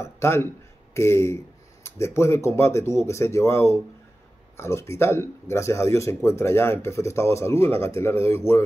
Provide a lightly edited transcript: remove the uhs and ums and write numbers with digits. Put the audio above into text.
Tal que después del combate tuvo que ser llevado al hospital. Gracias a Dios se encuentra ya en perfecto estado de salud. En la cartelera de hoy jueves.